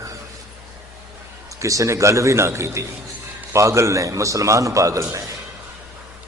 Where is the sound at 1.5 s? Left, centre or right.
Right.